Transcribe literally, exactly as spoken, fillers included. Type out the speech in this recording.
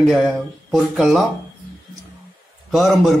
வேண்டிய பொருட்கள்லாம் துவரம்பருப்பு.